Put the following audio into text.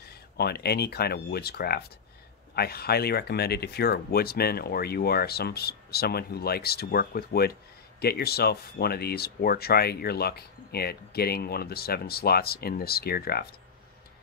On any kind of woodscraft. I highly recommend it if you're a woodsman or you are someone who likes to work with wood. Get yourself one of these or try your luck at getting one of the 7 slots in this gear draft.